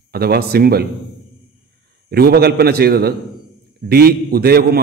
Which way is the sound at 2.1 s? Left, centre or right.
Right.